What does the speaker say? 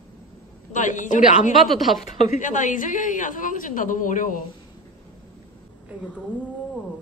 나 이종혁이랑 우리 안 봐도 다 답이. 야, 나 이종혁이랑 서강준 다 너무 어려워. 이게 너무.